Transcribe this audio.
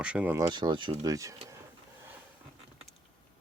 Машина начала чудить.